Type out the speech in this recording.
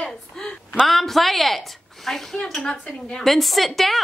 Mom, play it. I can't. I'm not sitting down. Then sit down.